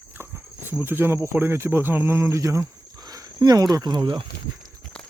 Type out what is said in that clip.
സുമിച്ചു ചെന്നപ്പോൾ കുടയും കഴിച്ച് കാണുന്നുണ്ടിരിക്കുകയാണ്. ഇനി അങ്ങോട്ട് കിട്ടുന്നില്ല.